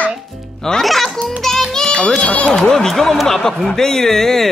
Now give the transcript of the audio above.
어? 아빠 공댕이. 아, 왜 자꾸 뭐 이거만 보면 아빠 공댕이래.